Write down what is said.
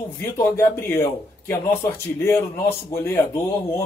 Vitor Gabriel, que é nosso artilheiro, nosso goleador, o